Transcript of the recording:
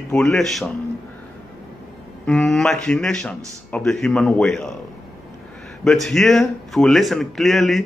Manipulation, machinations of the human will. But here, if we listen clearly,